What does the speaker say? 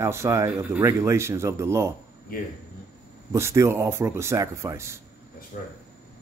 Outside of the regulations of the law. Yeah. But still offer up a sacrifice. That's right.